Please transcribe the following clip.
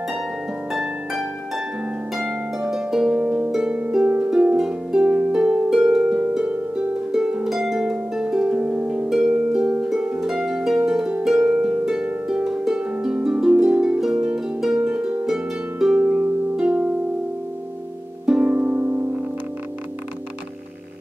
(no speech)